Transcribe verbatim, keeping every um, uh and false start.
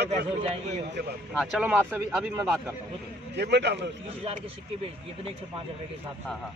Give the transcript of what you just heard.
पैसे हो जाएंगे। हाँ चलो, मैं आपसे अभी अभी मैं बात करता हूँ। जेब में डालो। तीस हजार के सिक्के बेच दिए थे एक सौ पाँच रुपए के हिसाब से। हाँ हाँ।